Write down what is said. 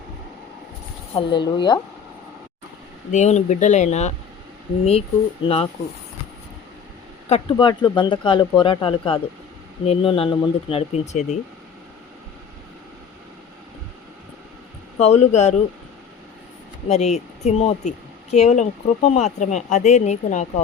హల్లెలూయా. దేవుని బిడ్డలైన మీకు నాకు కట్టుబాట్లు, బంధకాలు, పోరాటాలు కాదు నిన్ను నన్ను ముందుకు నడిపించేది. పౌలు గారు మరి తిమోతి కేవలం కృప మాత్రమే, అదే నీకు నాకు.